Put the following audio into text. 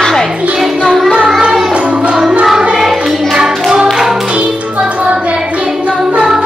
Jedną nogę, drugą nogę i nad głową i w podłogę. Jedną nogę.